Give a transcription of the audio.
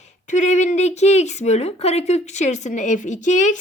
Türevinde 2x bölü karekök içerisinde f2x.